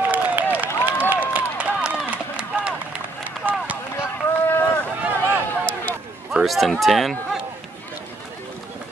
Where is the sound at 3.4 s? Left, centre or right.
Right.